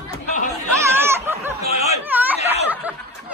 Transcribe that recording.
Trời ơi.